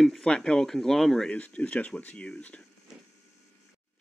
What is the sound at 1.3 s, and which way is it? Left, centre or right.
Speech, left.